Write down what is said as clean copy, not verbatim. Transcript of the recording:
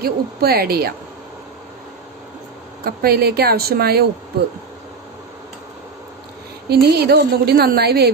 ഉപ്പ് ആഡ് ചെയ്യാം. കപ്പയിലേക്ക് ആവശ്യമായ ഉപ്പ്. ഇനി ഇത് ഒന്നുകൂടി നന്നായി.